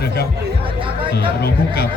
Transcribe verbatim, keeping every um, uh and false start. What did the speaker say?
นะครับ เอ่อรองผู้กำกับ